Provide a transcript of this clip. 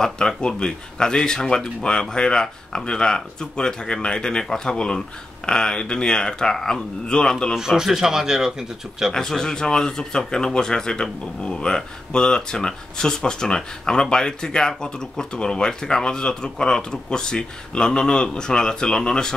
তারা করবেই। কাজেই সাংবাদিক ভাইয়েরা, আপনারা চুপ করে থাকেন না, এটা নিয়ে কথা বলুন, এটা নিয়ে একটা জোর আন্দোলন। সুশীল সমাজেরও কিন্তু চুপচাপ, সুশীল সমাজে চুপচাপ কেন বসে আছে এটা বোঝা যাচ্ছে না, সুস্পষ্ট নয়। আমরা বাইরে থেকে আর কতটুকু করতে পারবো? বাইরে থেকে আমাদের যতটুকু করা অতটুকু করছি। লন্ডনেও শোনা যাচ্ছে, লন্ডনের।